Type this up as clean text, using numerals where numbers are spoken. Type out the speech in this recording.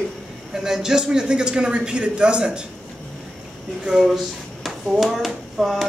And then just when you think it's going to repeat, it doesn't. It goes 4, 5.